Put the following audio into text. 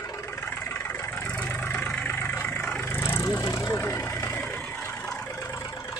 (no speech)